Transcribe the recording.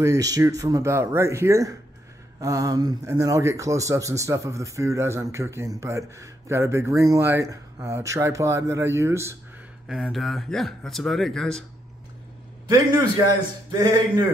Shoot from about right here, and then I'll get close-ups and stuff of the food as I'm cooking. But I've got a big ring light, tripod that I use, and yeah, that's about it, guys. Big news, guys, big news.